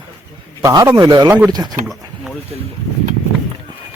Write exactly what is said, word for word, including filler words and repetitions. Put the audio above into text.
പാടൊന്നുമില്ല, വെള്ളം കുടിച്ചാ സിമ്പിളാ. മുകളിൽ ചെല്ലുമ്പോൾ.